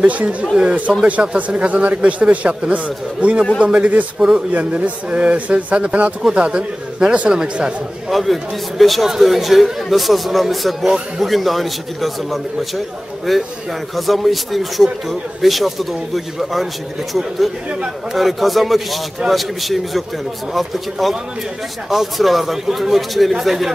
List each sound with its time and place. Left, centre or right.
0.0 s speech: right
8.1 s speech: centre
17.1 s speech: centre